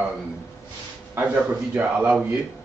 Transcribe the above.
Hajia Khadija Alawiye.